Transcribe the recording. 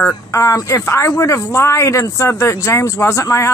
If I would have lied and said that James wasn't my